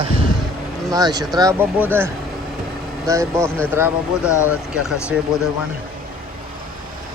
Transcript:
Не знаю, чи треба буде. Дай Бог, не треба буде, але таке хай собі буде в мене.